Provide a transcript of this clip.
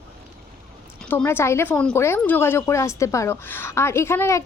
তোমরা চাইলে ফোন করে যোগাযোগ করে আসতে পারো। আর এখানের এক